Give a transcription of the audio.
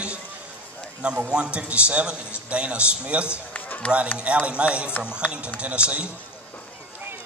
Number 157 is Dana Smith, riding Allie Mae from Huntington, Tennessee.